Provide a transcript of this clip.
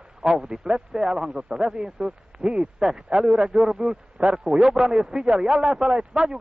Auf die Plätze, elhangzott a vezényszó, hét test előre görbül, Ferkó jobbra néz, figyeli ellenfeleit, nagy.